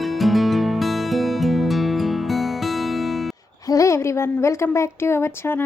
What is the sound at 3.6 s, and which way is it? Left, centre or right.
A woman's voice, left.